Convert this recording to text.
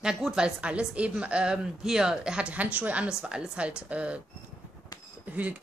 Na gut, weil es alles eben, hier, er hatte Handschuhe an, das war alles halt.